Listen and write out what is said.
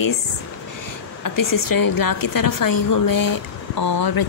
अपनी sister in law की तरफ आई हूँ मैं और।